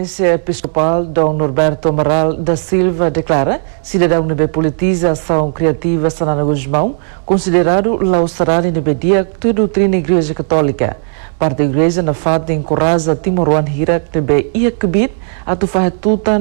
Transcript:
Episkopál Dom Norberto Amaral da Silva deklara, sidadaun ne'ebé politiza asaun kriativa Xanana Gusmão konsideradu la'ós sarani ne'ebé di'ak tuir doutrina Igreja Katólika. Parte Igreja nafatin enkoraja timoroan hirak ne'ebé iha kbiit atu fahe tutan.